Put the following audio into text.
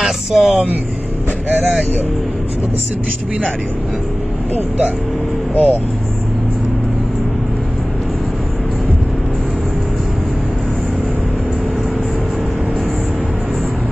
Homem! Caralho! Foda-se, sentiste o binário? Puta! Oh!